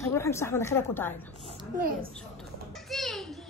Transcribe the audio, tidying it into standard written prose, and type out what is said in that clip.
روح امسح مناخيرك وتعالى. ماشي. تيجي.